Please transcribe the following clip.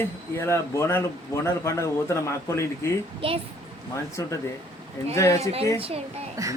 ఇలా బోనాలు పండుగ పోతున్నా మా అక్కోళ్ళ ఇంటికి. మంచి ఉంటది, ఎంజాయ్ చిక్కి. మంచిగా ఉంటాయి.